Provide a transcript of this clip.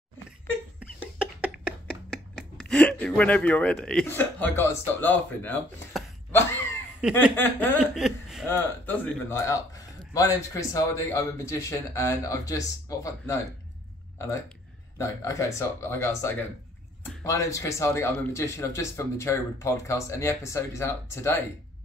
Whenever you're ready. I gotta stop laughing now. Doesn't even light up. My name's Chris Harding. I'm a magician, and I've just... What have I... No. Hello? No. Okay, so I gotta start again. My name's Chris Harding. I'm a magician. I've just filmed the Cherrywood podcast, and the episode is out today.